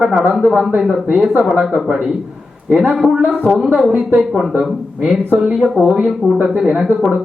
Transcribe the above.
நடந்து வந்த இந்த தேச வழக்கப்படி எனக்குள்ள சொந்த உரித்தை கொண்டும் மேற்சொல்லிய கோவில் கூட்டத்தில் எனக்கு.